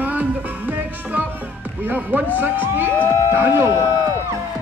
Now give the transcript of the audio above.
And next up, we have 168, Daniel.